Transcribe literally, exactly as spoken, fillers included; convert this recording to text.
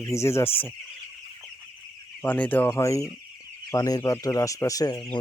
ভিজে যাচ্ছে। পানি দেওয়া হয় পানির পাত্রের আশপাশে।